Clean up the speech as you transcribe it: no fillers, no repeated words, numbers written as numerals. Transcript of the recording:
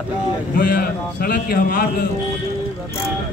जो यह सड़क, यह मार्ग।